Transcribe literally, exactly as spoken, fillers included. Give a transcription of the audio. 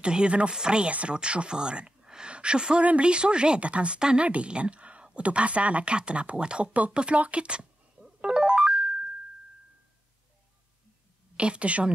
Huven och fräser åt chauffören. Chauffören blir så rädd att han stannar bilen och då passar alla katterna på att hoppa upp på flaket. Eftersom